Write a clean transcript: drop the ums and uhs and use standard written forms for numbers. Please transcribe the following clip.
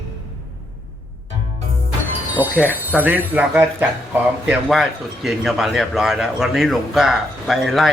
โอเค ตอนนี้เราก็จัดของเตรียมไหว้ตรุษจีนกันมาเรียบร้อยแล้ว วันนี้ลุงก็ไปไล่